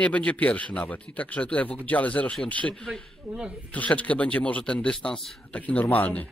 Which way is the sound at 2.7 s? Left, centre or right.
Centre.